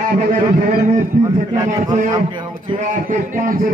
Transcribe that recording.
अगर इस ओवर में 3 छक्का मारते हो तो आपको 500।